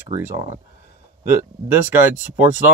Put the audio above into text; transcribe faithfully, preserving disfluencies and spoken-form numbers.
Screws on. The, this guy supports the